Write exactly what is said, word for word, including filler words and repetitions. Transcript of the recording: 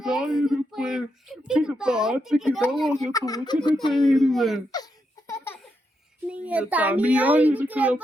தான் இருப்பேன். நீங்க பாத்துக்கிட்டா உங்க தூக்கிட்டு போயிருவேன். நீங்க தனியா இருக்கிற.